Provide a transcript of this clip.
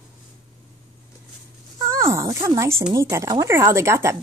Ah, look how nice and neat that. I wonder how they got that.